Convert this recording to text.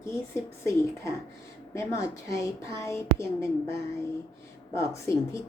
24 ค่ะ แม่หมอใช้ไพ่เพียงหนึ่งใบ บอกสิ่งที่